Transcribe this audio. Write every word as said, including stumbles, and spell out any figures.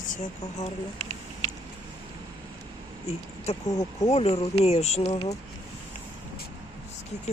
Це яка гарна. І такого кольору ніжного. Скільки.